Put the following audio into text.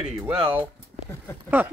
Well.